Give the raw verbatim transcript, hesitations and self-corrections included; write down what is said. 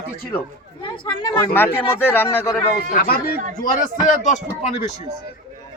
ছিল ওই মাটির মধ্যে রান্নাঘরের ব্যবস্থা ছিল। স্বাভাবিক জোয়ারের চেয়ে দশ ফুট পানি বেশি হয়েছে।